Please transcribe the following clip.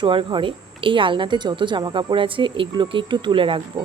শোয়ার ঘরে। এই আলনাতে যত জামা কাপড় আছে এগুলোকে একটু তুলে রাখবো।